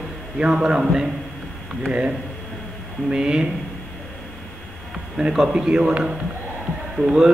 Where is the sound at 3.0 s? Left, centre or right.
Centre.